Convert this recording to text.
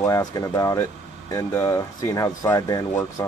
Asking about it and seeing how the sideband works